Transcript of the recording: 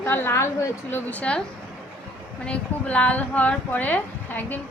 তা লাল হয়েছিল বিশাল, মানে খুব লাল হওয়ার পরে একদিন।